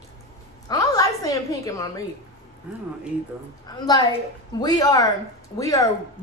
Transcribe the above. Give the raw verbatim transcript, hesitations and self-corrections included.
I don't like seeing pink in my meat. I don't either. Like, we are, we are.